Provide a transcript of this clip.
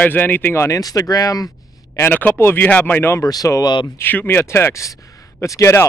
Anything on Instagram, and a couple of you have my number, so shoot me a text. Let's get out.